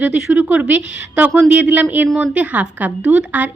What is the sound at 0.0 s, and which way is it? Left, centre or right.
A woman's voice, centre.